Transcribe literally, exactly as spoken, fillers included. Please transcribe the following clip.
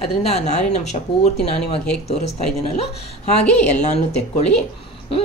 ಅದರಿಂದ ಆ ನಾರಿನಂಶ ಪೂರ್ತಿ ನಾನಿವಾಗ ಹೇಗೆ ತೋರಿಸ್ತಾ ಇದ್ದೀನಲ್ಲ ಹಾಗೆ ಎಲ್ಲನೂ ತೆಕ್ಕೊಳ್ಳಿ.